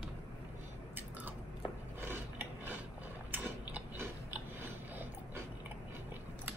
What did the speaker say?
(no speech)